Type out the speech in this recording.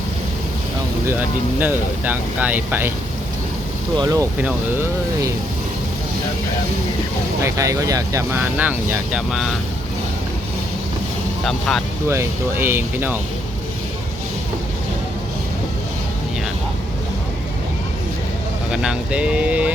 ล่องเรือดินเนอร์ดังไกลไป ทั่วโลกพี่น้องเอ้ย ใครๆก็อยากจะมานั่ง อยากจะมา สัมผัสด้วยตัวเองพี่น้อง เนี่ย พากันนั่งเต็